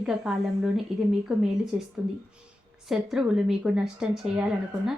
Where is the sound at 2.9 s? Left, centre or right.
Centre.